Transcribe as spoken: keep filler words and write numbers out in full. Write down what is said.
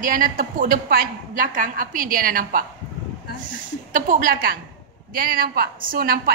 Diana tepuk depan, belakang, apa yang Diana nampak? Tepuk belakang. Diana nampak. So nampak.